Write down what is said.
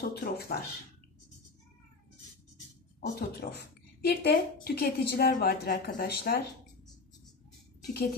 Ototroflar. Ototrof. Bir de tüketiciler vardır arkadaşlar.